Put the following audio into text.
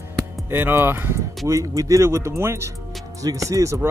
And we did it with the winch. As you can see, it's a